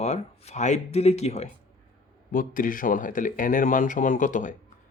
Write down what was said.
5 দিলে কি হয়? 32 সমান হয়। তাহলে এন এর মান সমান কত হয়?